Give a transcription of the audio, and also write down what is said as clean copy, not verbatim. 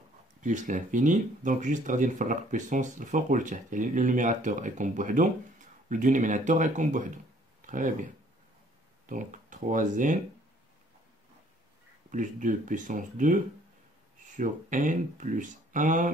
Plus l'infini. Donc juste غادي نفرق puissance الفوق والتحت، يعني le numérateur غيكون بوحدو، le dénominateur غيكون بوحدو. Très bien. Donc 3n plus 2 puissance 2 sur n plus 1.